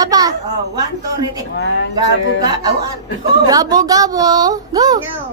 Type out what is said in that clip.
Pa. Oh, one, two, ready. One, Gabo, ga, one, go. Gobble, gobble. Go. No.